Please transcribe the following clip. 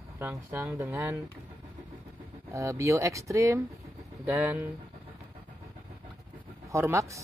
Rangsang dengan Bio Extreme dan Hormax.